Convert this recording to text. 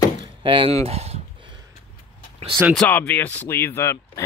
And since obviously the